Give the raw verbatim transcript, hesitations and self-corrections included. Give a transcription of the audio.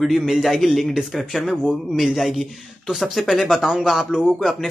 Video मिल जाएगी, link description में वो मिल जाएगी। तो सबसे पहले बताऊंगा आप लोगों को अपने।